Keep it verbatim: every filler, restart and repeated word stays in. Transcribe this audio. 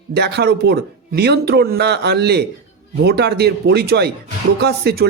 দেখার ওপর নিয়ন্ত্রণ না আনলে ভোটারদের পরিচয় প্রকাশ্যে চলে।